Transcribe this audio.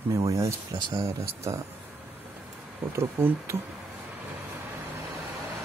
Me voy a desplazar hasta otro punto.